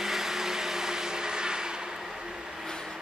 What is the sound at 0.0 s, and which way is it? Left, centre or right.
Vehicle, centre.